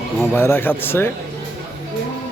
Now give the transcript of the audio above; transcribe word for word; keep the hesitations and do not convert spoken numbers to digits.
আমার ভাইরা খাচ্ছে।